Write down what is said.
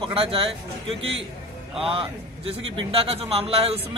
पकड़ा जाए, क्योंकि जैसे कि बिंडा का जो मामला है उसमें।